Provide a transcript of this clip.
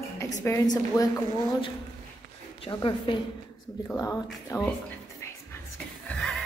Experience of Work Award, Geography, somebody called Art. Oh, the face mask.